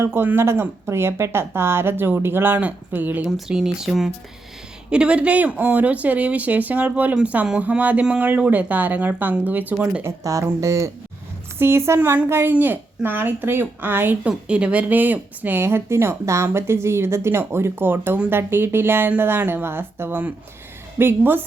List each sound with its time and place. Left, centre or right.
0.0 s speech: right
3.2 s speech: centre
4.9 s speech: centre
10.0 s speech: right
11.6 s speech: right
14.3 s speech: centre; by 21.4 s right